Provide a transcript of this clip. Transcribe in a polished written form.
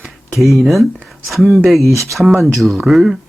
개인은 323만 주를